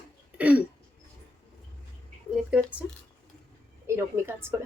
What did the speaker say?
দেখতে পাচ্ছ, এরকমই কাজ করা।